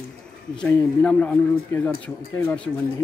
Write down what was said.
चाहिँ विनम्र अनुरोध के गर्छु भनेदेखि।